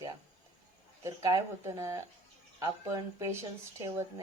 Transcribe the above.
द्या. तर काय होतं ना, आपण पेशन्स ठेवत नाही.